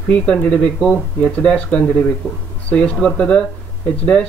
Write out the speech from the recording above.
V ಕಂಡುಹಿಡಬೇಕು, H dash ಕಂಡುಹಿಡಬೇಕು. So ಎಷ್ಟು ಬರ್ತದೆ? H dash.